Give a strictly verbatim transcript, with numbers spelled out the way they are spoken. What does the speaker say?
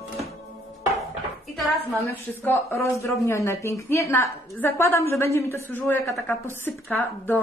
I teraz mamy wszystko rozdrobnione pięknie. Na, zakładam, że będzie mi to służyło jako taka posypka do